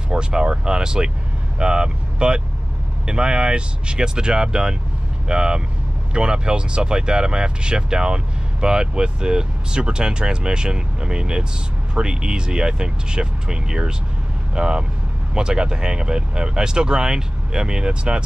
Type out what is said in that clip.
Horsepower, honestly. But in my eyes, she gets the job done. Going up hills and stuff like that, I might have to shift down, but with the Super 10 transmission, I mean, it's pretty easy, I think, to shift between gears. Once I got the hang of it. I still grind. I mean, it's not